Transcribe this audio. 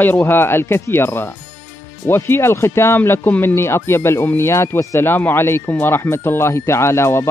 وغيرها الكثير. وفي الختام لكم مني أطيب الأمنيات، والسلام عليكم ورحمة الله تعالى وبركاته.